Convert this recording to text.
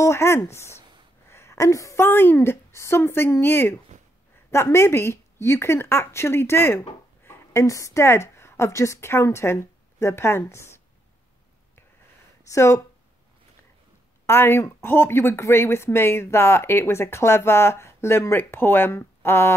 Hence and find something new that maybe you can actually do instead of just counting the pence. So I hope you agree with me that it was a clever limerick poem.